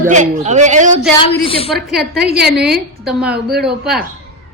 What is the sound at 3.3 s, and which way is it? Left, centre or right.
Speech, right.